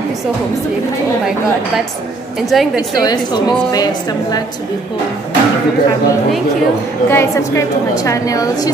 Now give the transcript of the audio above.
Be so homesick. Oh my god. But enjoying the trip is home is best. I'm glad to be home. Thank you for coming. Thank you. Guys, subscribe to her channel. She's